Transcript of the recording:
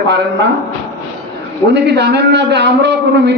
পারেন না? উনি কি জানেন না যে আমরাও কোনো?